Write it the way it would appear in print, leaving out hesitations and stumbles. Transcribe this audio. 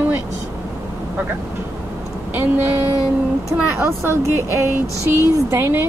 Sandwich. Okay. And then can I also get a cheese Danish?